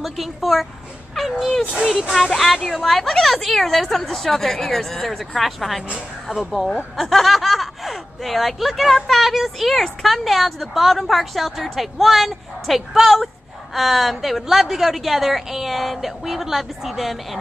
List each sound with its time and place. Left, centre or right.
0.0 s speech: centre